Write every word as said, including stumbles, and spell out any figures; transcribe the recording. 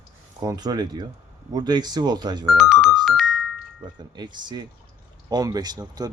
Kontrol ediyor. Burada eksi voltaj var arkadaşlar. Bakın, eksi on beş nokta.